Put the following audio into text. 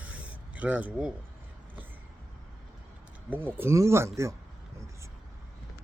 그래가지고 뭔가 공유가 안 돼요.